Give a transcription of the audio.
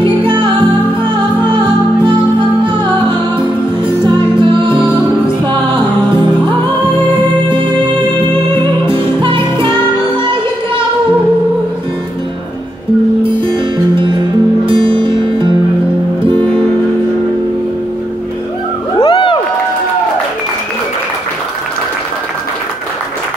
You go. Time goes by. I gotta let you go.